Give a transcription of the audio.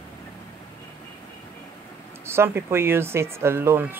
Some people use it alone.